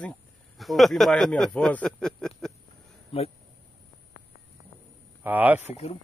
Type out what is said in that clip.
Ouvir mais a minha voz. Mas Ah,